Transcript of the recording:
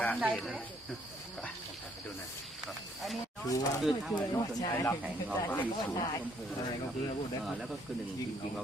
คือถ้าชุมชนแข็งเราก็มีศูนย์อำเภอ แล้วก็คือหนึ่งจริงๆเรา